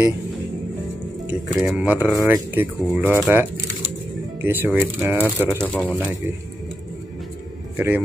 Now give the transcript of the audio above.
Iki creamer, iki gula rek. Iki sweetener, terus apa meneh iki?